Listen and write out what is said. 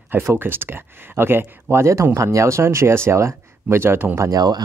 係 focused 嘅。OK，或者同朋友相處嘅時候咧，咪就係同朋友。